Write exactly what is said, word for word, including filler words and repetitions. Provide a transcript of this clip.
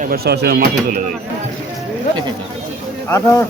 এবার সরাসরি মাঠে চলে যাই। আঠারো।